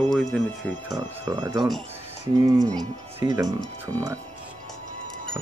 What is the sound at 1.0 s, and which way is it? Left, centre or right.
Speech, centre.